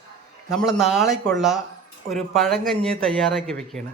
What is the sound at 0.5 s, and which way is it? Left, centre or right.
Speech, centre.